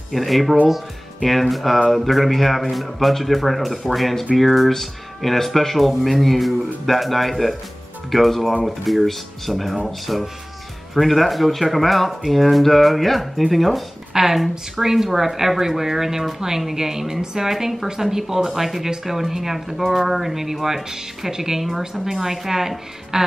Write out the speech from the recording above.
In April, and they're going to be having a bunch of different of the Four Hands beers and a special menu that night that goes along with the beers somehow. So if you're into that, go check them out. And yeah, anything else? Screens were up everywhere and they were playing the game. And so I think for some people that like to just go and hang out at the bar and maybe watch, catch a game or something like that,